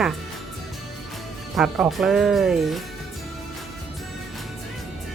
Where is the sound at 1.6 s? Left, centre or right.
Centre.